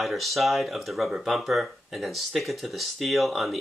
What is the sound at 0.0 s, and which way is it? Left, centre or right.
Speech, centre.